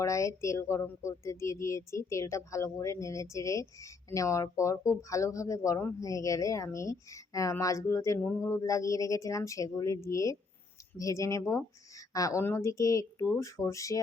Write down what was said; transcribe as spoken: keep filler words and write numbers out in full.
কড়াইয়ে তেল গরম করতে দিয়ে দিয়েছি। তেলটা ভালো করে নেড়ে চেড়ে নেওয়ার পর খুব ভালোভাবে গরম হয়ে গেলে আমি মাছগুলোতে নুন হলুদ লাগিয়ে রেখেছিলাম, সেগুলি দিয়ে ভেজে নেব। অন্যদিকে একটু সর্ষে।